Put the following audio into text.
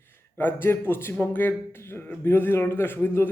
রাজ্যের পশ্চিমবঙ্গের বিরোধী দলনেতা শুভেন্দু।